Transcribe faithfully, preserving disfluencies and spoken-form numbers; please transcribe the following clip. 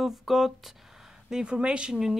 You've got the information you need.